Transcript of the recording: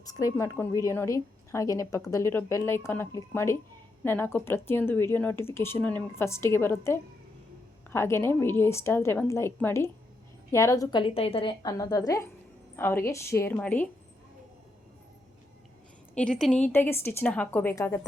Subscribe ಮಾಡ್ಕೊಂಡು video ನೋಡಿ. ಹಾಗೆಯೇ ಪಕ್ಕದಲ್ಲಿರೋ ಬೆಲ್ ಐಕಾನ್ನ ಕ್ಲಿಕ್ ಮಾಡಿ. ನಾನು ಹಾಕೋ ಪ್ರತಿಯೊಂದು ವೀಡಿಯೋ ನೋಟಿಫಿಕೇಷನು ನಿಮಗೆ ಫಸ್ಟಿಗೆ ಬರುತ್ತೆ. ಹಾಗೆಯೇ ವಿಡಿಯೋ ಇಷ್ಟ ಆದರೆ ಒಂದು ಲೈಕ್ ಮಾಡಿ. ಯಾರಾದರೂ ಕಲಿತಾ ಇದ್ದಾರೆ ಅನ್ನೋದಾದರೆ ಅವರಿಗೆ ಶೇರ್ ಮಾಡಿ. ಈ ರೀತಿ ನೀಟಾಗಿ ಸ್ಟಿಚ್ನ ಹಾಕ್ಕೋಬೇಕಾಗತ್ತೆ.